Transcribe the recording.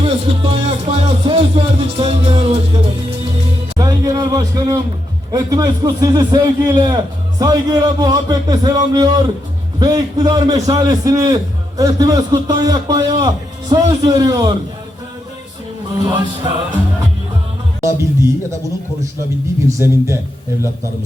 Etimesgut'tan yakmaya söz verdik Sayın Genel Başkanım. Sayın Genel Başkanım, Etimesgut sizi sevgiyle, saygıyla, muhabbetle selamlıyor ve iktidar meşalesini Etimesgut'tan yakmaya söz veriyor. Bildiği ya da bunun konuşulabildiği bir zeminde evlatlarımız.